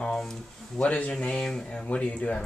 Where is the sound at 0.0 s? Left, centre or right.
Centre.